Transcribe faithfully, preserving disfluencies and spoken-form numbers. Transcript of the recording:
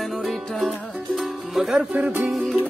Senorita, मगर फिर भी।